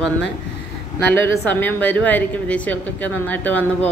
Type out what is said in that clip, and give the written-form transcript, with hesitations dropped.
വന്ന് നല്ലൊരു സമയം വരുമായിരിക്കും. വിദേശികൾക്കൊക്കെ നന്നായിട്ട് വന്നു.